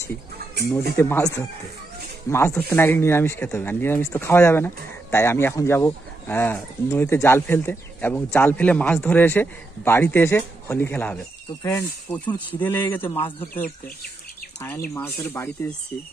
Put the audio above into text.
নদীতে মাছ ধরতে, মাছ ধরতে না গেলে নিরামিষ খেতে হবে, আর নিরামিষ তো খাওয়া যাবে না। তাই আমি এখন যাব নদীতে জাল ফেলতে, এবং জাল ফেলে মাছ ধরে এসে বাড়িতে এসে হোলি খেলা হবে। তো ফ্রেন্ড, প্রচুর খিদে লেগে গেছে মাছ ধরতে ধরতে। ফাইনালি মাছ ধরে বাড়িতে এসেছি।